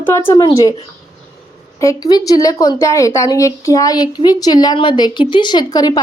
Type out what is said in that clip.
महत्त्वाचं म्हणजे 21 जिल्हे कोणते आहेत आणि ह्या 21 जिल्ह्यांमध्ये किती शेतकरी.